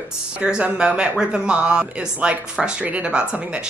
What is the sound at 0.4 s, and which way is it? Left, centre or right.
Speech, centre.